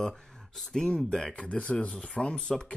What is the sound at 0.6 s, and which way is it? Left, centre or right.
Speech, centre.